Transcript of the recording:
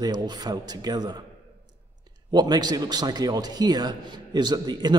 They all fell together. What makes it look slightly odd here is that the inner